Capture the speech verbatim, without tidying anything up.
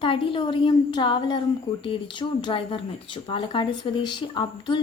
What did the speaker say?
തടി ലോറിയും ട്രാവലറും കൂട്ടിയിടിച്ചു, ഡ്രൈവർ മരിച്ചു. പാലക്കാട് സ്വദേശി അബ്ദുൽ.